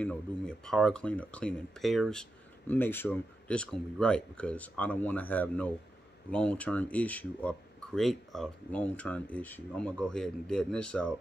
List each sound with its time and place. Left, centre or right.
0.0 s speech: centre